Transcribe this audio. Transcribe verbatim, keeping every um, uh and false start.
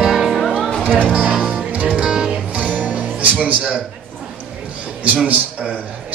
This one's uh, this one's uh,